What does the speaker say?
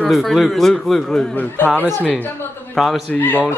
Luke, Luke, Luke, Luke, Luke, Luke. Promise me. Promise me you won't